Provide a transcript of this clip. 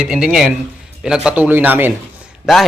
And then ngayon, pinagpatuloy namin. Dahil